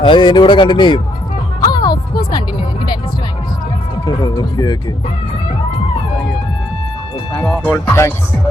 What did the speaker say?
അത് അതിന്റെ കൂടെ കണ്ടിന്യൂ ചെയ്യും? ആ, of course continue. എനിക്ക് ഡെന്റിസ്റ്റ് ഭയങ്കര ഇഷ്ടമാണ്. Okay. Thanks.